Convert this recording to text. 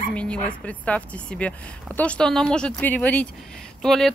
Изменилась, представьте себе. А то, что она может переварить туалет.